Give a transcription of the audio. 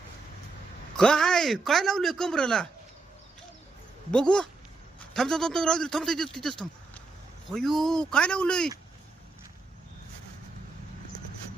काय काय लावलंय कमरेला? बघू. थांब थांब थांब थांब, राहू दे, थांब, तिथेच तिथेच थांब. अयो, काय लावलंय?